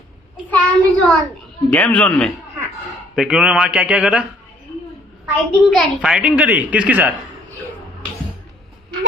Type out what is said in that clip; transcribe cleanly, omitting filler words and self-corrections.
Game zone में। Game zone में? हाँ। तो क्यों वहाँ क्या क्या करा? फाइटिंग करी। फाइटिंग करी किसके साथ?